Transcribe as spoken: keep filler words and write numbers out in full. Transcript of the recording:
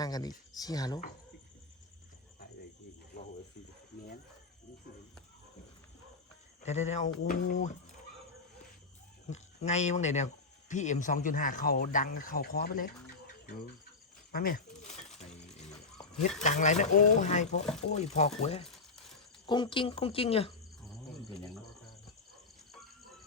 างกันอีกสี่ห้าโล เดี๋ยวเดี๋ยวเดี๋ยวเอาอู้ ไงบ้างเนี่ยเนี่ยพีเอ็มสองจุดห้าเขาดังเขาคอไปเลย มาเมีย เฮ็ดดังไรไหมโอ้ไฮพอโอ้ยพอกูเอ้ย กุ้งกิ้งกุ้งกิ้งอยู่ เป็นยังเนาะ